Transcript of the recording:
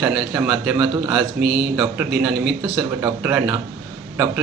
चॅनलच्या माध्यमातून आज मी डॉक्टर दिनानिमित्त सर्व डॉक्टरांना डॉक्टर.